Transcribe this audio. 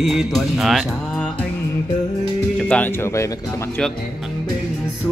Đấy. Chúng ta lại trở về với cái mặt trước.